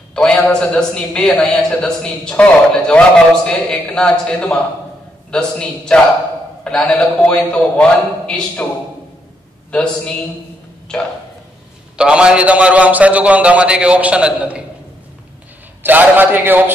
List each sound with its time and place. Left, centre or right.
0.1 s a man's voice: centre
9.7 s a man's voice: centre
12.0 s a man's voice: centre
15.8 s a man's voice: right